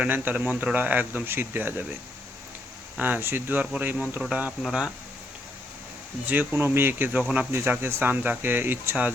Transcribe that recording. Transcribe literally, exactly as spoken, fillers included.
নেন, তাহলে মন্ত্রটা একদম সিদ্ধ হয়ে যাবে। হ্যাঁ, সিদ্ধ হওয়ার পরে এই মন্ত্রটা আপনারা যে কোনো মেয়েকে যখন আপনি যাকে চান, যাকে ইচ্ছা।